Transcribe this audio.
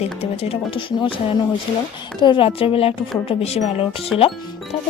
দেখতে পাচ্ছ এটা কত সুন্দর সাজানো হয়েছিল। তো রাত্রেবেলা একটু ফটোটা বেশি ভালো উঠছিল। তারপর।